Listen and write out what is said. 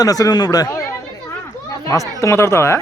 ನಸರಿನ ಬಿಡ, ಮಸ್ತ್ ಮಾತಾಡ್ತಾಳೆ.